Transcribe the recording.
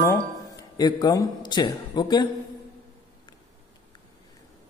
એકમ છે. ઓકે.